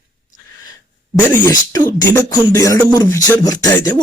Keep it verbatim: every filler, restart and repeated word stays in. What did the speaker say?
ಬೇರೆ ಎಷ್ಟು ದಿನಕ್ಕೊಂದು ಎರಡು ಮೂರು ಪಿಕ್ಚರ್ ಬರ್ತಾ ಇದೆ.